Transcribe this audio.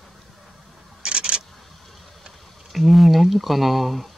何かな。